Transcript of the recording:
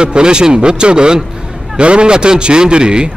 보내신 목적은 여러분 같은 죄인들이